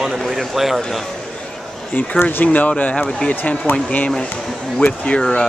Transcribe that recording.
And we didn't play hard enough. Encouraging, though, to have it be a 10-point game with your